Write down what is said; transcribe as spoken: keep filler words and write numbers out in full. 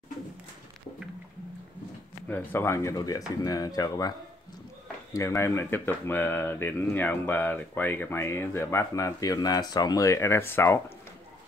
Shop hàng nhiệt độ địa xin chào các bác. Ngày hôm nay em lại tiếp tục mà đến nhà ông bà để quay cái máy rửa bát Tiona sáu mươi S S sáu.